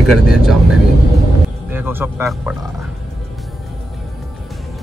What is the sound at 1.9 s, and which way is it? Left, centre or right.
Speech, centre.